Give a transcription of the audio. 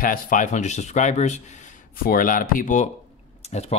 Past 500 subscribers. For a lot of people, that's probably